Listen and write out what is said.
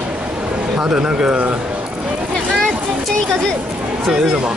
它的那个，啊，这一个是，这个是什么？